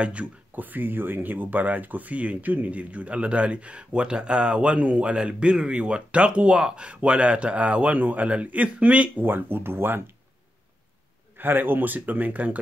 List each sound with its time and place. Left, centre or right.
0.0 s speech: right
9.2 s speech: right
11.3 s speech: right